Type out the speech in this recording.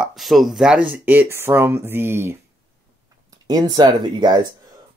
So that is it from the inside of it, you guys.